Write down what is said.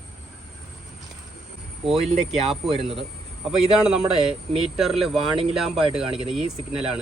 ഓയിലിന്റെ cap വരുന്നത്. അപ്പോൾ ഇതാണ് നമ്മുടെ മീറ്ററിൽ വാണിംഗ് ലാമ്പായിട്ട് കാണിക്കുന്നത്, ഈ സിഗ്നലാണ്.